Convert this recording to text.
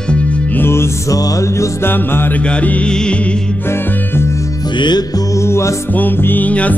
Nos olhos da Margarida, vê duas pombinhas.